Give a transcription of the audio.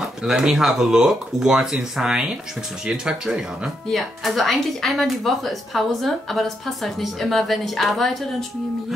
Let me have a look. What's inside? Schminkst du dich jeden Tag, Jill? Ja, ne? Ja, also eigentlich einmal die Woche ist Pause, aber das passt halt nicht immer. Wenn ich arbeite, dann schminke ich mich.